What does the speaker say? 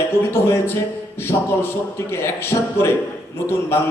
একীভূত হয়েছে, সকল শক্তিকে একসাথ করে নতুন বাংলা।